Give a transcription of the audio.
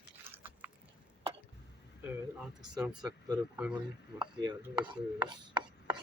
Evet, artık sarımsakları koymanın vakti geldi ve koyuyoruz.